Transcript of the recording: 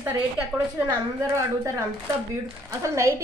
రేట్కి ఎక్కడ వచ్చిందని అందరూ అడుగుతారు, అంత బ్యూటిఫుల్. అసలు నైట్.